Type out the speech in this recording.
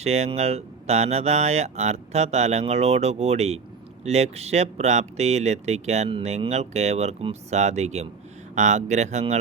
വിഷയങ്ങൾ തനതായ അർത്ഥതലങ്ങളോടുകൂടി ലക്ഷ്യപ്രാപ്തിയിലെത്തിക്കാൻ നിങ്ങൾക്കേവർക്കും സാധിക്കും. ആഗ്രഹങ്ങൾ.